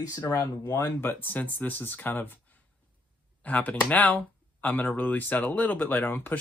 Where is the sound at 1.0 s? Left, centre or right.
Left.